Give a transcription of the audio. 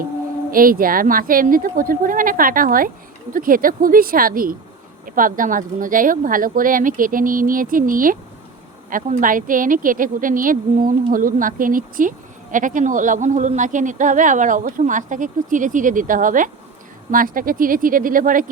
এই যে, আর মাছে এমনিতে প্রচুর পরিমাণে কাটা হয়, কিন্তু খেতে খুবই স্বাদই এই পাবদা মাছগুলো। যাই হোক, ভালো করে আমি কেটে নিয়ে নিয়েছি, নিয়ে এখন বাড়িতে এনে কেটে কুটে নিয়ে নুন হলুদ মাখিয়ে নিচ্ছি। এটাকে লবণ হলুদ মাখিয়ে নিতে হবে। আবার অবশ্য মাছটাকে একটু চিড়ে চিড়ে দিতে হবে। মাছটাকে চিড়ে চিড়ে দিলে পরে।